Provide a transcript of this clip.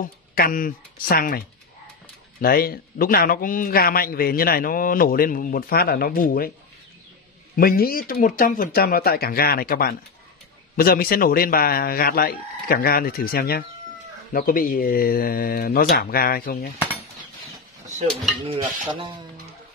Căn xăng này. Đấy, lúc nào nó cũng ga mạnh về như này, nó nổ lên một phát là nó vù đấy. Mình nghĩ 100% nó tại cảng ga này các bạn. Bây giờ mình sẽ nổ lên và gạt lại cảng ga để thử xem nhé. Nó có bị nó giảm ga hay không nhé. Sợ ngược.